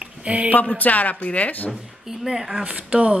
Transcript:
Παπουτσάρα πήρες. Είναι αυτό.